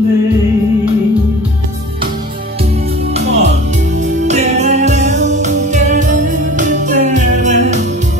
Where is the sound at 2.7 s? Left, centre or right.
Right.